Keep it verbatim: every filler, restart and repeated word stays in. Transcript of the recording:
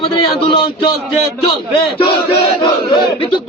আমাদের এই আন্দোলন চলছে, চলবে, চলবে। বিদ্যুৎ।